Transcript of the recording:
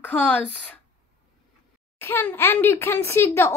cars. You can see the